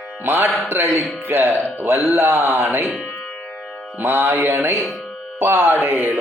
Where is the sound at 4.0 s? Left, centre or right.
Right.